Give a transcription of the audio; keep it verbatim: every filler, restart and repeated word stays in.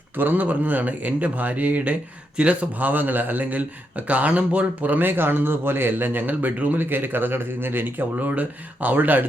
തുറന്നു പറഞ്ഞതാണ്, എന്റെ ഭാര്യയുടെ ചില സ്വഭാവങ്ങൾ അല്ലെങ്കിൽ കാണുമ്പോൾ പുറമേ കാണുന്നത് പോലെയല്ല, ഞങ്ങൾ ബെഡ്റൂമിൽ കയറി കതകടച്ച് കഴിഞ്ഞാൽ എനിക്ക് അവളോട് അവളുടെ അടുത്ത്.